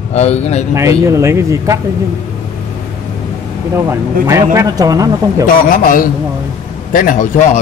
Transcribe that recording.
Ừ, cái này này như là lấy cái gì cắt đấy chứ. Cái đâu phải máy nó quét nó tròn lắm, nó không kiểu tròn lắm. Ừ. Đúng rồi. Cái này hồi xưa.